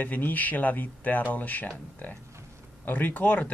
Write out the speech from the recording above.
Definisce la vita adolescente. Ricorda.